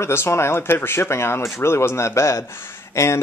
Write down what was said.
This one I only paid for shipping on, which really wasn't that bad. And